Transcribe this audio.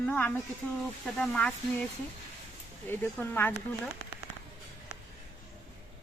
আমি কিছু রূপচাঁদা মাছ নিয়েছি, এই দেখুন মাছগুলো।